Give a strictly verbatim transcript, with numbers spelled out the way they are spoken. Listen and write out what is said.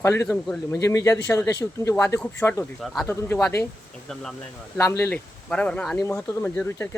Quality चमकू राहिली. म्हणजे मी ज्या दिवशी आलो त्या दिवशी तुमचे वादे खूप शॉर्ट होते, आता तुमचे वादे एकदम लांब लाईन वाला. लांबलेले, बरोबर ना? आणि महत्त्वाचं म्हणजे जर विचार केला.